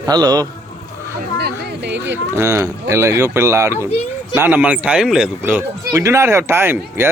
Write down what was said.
Hello. ఇలా ఇగో పిల్లలు ఆడుకుంటు. నాన్న, మనకు టైం లేదు ఇప్పుడు. We do not have time.